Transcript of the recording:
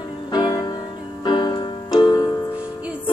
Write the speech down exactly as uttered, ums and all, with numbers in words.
You never knew all the things you.